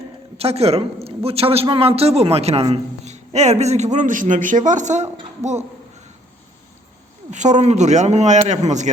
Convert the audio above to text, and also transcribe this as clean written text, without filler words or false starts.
Takıyorum. Bu çalışma mantığı bu makinenin. Eğer bizimki bunun dışında bir şey varsa bu sorunludur. Yani bunun ayar yapılması gerekiyor.